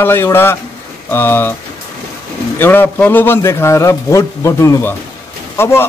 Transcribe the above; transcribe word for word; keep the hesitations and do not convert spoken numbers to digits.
एउटा एउटा प्रलोभन देखाएर भोट बटुल्नु भयो। अब।